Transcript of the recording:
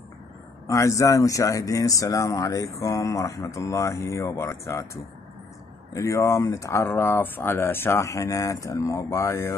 أعزائي المشاهدين، السلام عليكم ورحمة الله وبركاته. اليوم نتعرف على شاحنة الموبايل.